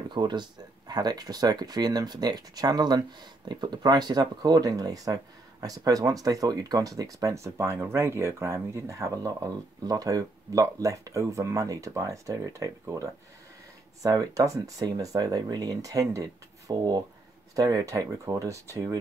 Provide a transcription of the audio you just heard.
Recorders had extra circuitry in them for the extra channel, and they put the prices up accordingly. So I suppose once they thought you'd gone to the expense of buying a radiogram, you didn't have a lot left over money to buy a stereotape recorder. So it doesn't seem as though they really intended for stereotape recorders to